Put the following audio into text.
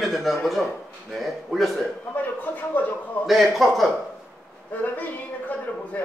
된다는 거죠? 네, 올렸어요. 한마디로 컷한 거죠, 컷. 네, 컷, 컷. 자, 그다음에 맨 위에 있는 카드를 보세요.